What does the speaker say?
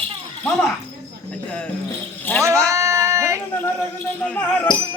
மாமா. ரகுநந்தனா, ரகுநந்தனா, ரகுநந்தனா.